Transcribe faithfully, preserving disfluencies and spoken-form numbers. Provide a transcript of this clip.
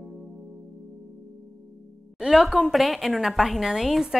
Lo compré en una página de Instagram.